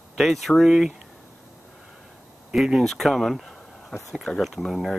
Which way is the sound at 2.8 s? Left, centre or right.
Centre.